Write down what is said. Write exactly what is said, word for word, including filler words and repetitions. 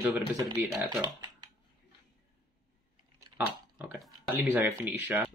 Dovrebbe servire, eh, però. Ah, ok. Lì mi sa che finisce.